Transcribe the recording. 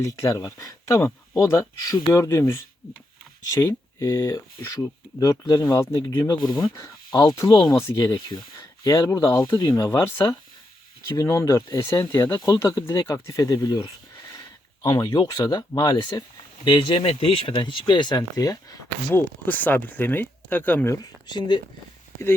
Özellikler var. Tamam. O da şu gördüğümüz şeyin şu dörtlülerin ve altındaki düğme grubunun altılı olması gerekiyor. Eğer burada altı düğme varsa 2014 Essentia'da kolu takıp direkt aktif edebiliyoruz. Ama yoksa da maalesef BCM değişmeden hiçbir Essentia'ya bu hız sabitlemeyi takamıyoruz. Şimdi bir de